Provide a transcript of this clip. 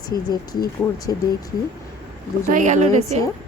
যে কি করছে দেখি, দুজনে রয়েছে।